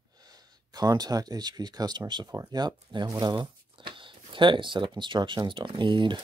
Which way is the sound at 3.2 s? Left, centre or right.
Right.